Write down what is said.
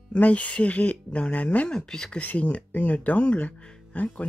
Maille serrée dans la même, puisque c'est une d'angle, hein, qu'on